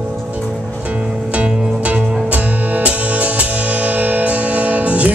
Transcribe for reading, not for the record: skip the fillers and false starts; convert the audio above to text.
You.